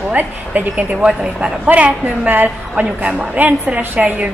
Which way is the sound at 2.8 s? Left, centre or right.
Right.